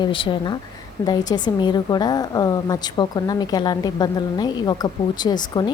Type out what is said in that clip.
విషయమైనా. దయచేసి మీరు కూడా మర్చిపోకుండా మీకు ఎలాంటి ఇబ్బందులు ఉన్నాయి ఈ ఒక్క పూజ చేసుకుని.